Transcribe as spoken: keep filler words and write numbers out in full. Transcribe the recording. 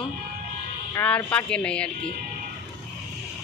আর পাকে নাই আর কি।